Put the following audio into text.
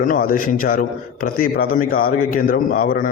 ఆదేశించారు. ప్రతి ప్రాథమిక ఆరోగ్య కేంద్రం ఆవరణ.